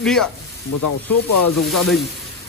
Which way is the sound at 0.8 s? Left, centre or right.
Left.